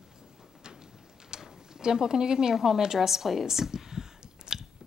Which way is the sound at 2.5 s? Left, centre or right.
Centre.